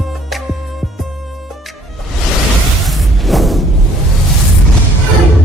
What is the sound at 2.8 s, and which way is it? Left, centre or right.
Music, centre.